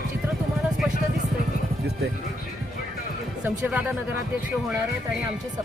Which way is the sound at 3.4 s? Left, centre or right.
Centre.